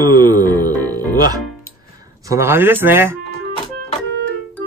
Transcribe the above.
うわ。そんな感じですね。